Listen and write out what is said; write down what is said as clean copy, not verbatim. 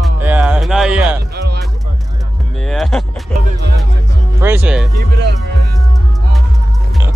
Yeah, not yet. Yeah. Appreciate it. Keep it up, man.